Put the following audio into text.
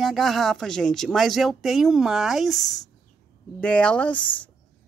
Garrafa, gente. Mas eu tenho mais delas.